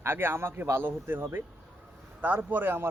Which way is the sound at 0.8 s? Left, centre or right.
Right.